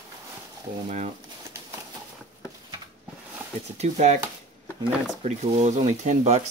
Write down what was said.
Pull them out. It's a 2-pack, and that's pretty cool. It was only 10 bucks.